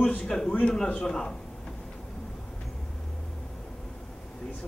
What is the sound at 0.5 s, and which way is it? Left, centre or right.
Speech, left.